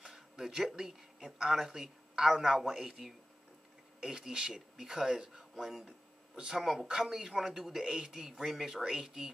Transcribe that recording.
Legitly and honestly, I do not want HD shit, because when some of the companies want to do the HD remix or HD